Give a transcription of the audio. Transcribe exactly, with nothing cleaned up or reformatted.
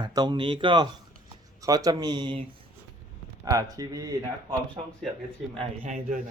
ตรงนี้ก็ เขาจะมี อ่าทีวีนะ พร้อมช่องเสียบ เอช ดี เอ็ม ไอ ให้ด้วยนะ.